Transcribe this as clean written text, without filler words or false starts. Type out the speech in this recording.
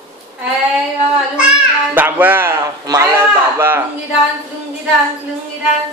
এই বাবা, lungi dance. বাবা মালায় বাবা। Lungi dance, lungi dance, lungi dance.